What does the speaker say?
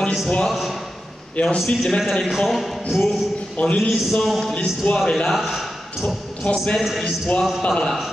L'histoire et ensuite les mettre à l'écran pour, en unissant l'histoire et l'art, transmettre l'histoire par l'art.